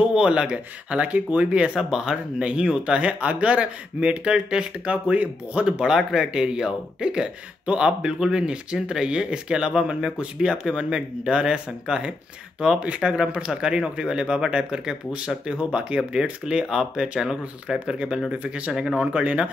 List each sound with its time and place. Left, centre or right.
0.1 s speech: right
5.9 s speech: centre
13.5 s speech: centre
19.1 s speech: right